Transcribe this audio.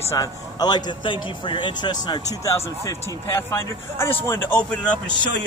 I'd like to thank you for your interest in our 2015 Pathfinder. I just wanted to open it up and show you.